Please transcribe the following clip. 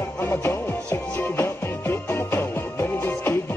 On my dome, shake it, shake it down and get on the phone. Let me just give you.